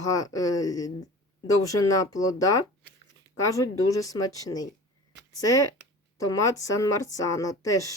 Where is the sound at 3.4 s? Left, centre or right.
Centre.